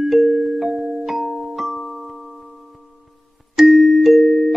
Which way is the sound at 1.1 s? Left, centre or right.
Centre.